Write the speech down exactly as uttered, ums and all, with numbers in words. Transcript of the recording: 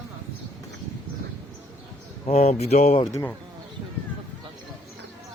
Ha, bir daha var değil mi? Aa, şöyle ufak ufak.